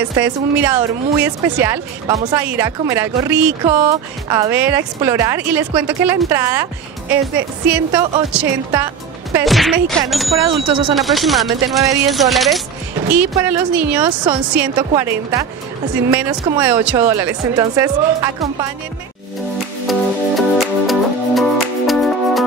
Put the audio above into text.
Este es un mirador muy especial. Vamos a ir a comer algo rico, a ver, a explorar, y les cuento que la entrada es de 180 pesos mexicanos por adultos, eso son aproximadamente 9, 10 dólares, y para los niños son 140, así menos como de 8 dólares. Entonces, acompáñenme.